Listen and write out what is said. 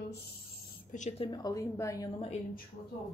Peçetemi alayım ben yanıma, elim çikolata oldu.